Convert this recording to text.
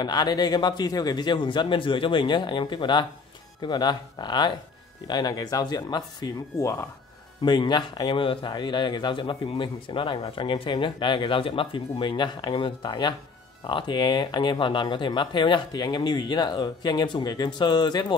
Add game PUBG theo cái video hướng dẫn bên dưới cho mình nhé. Anh em kích vào đây, kích vào đây. Đấy, thì đây là cái giao diện map phím của mình nhá. Anh em thấy thì đây là cái giao diện map phím của mình sẽ nói ảnh vào cho anh em xem nhé. Đây là cái giao diện map phím của mình nhá, anh em thấy nhá. Đó thì anh em hoàn toàn có thể map theo nhá. Thì anh em lưu ý là ở khi anh em dùng cái GameSir Z1.